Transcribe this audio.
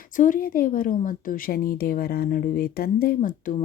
ಸೂರ್ಯದೇವರು ಮತ್ತು ಶನಿದೇವರ ನಡುವೆ ತಂದೆ ಮತ್ತು